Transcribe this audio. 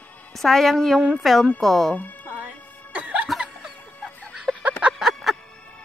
Sayang yung film ko. Hi.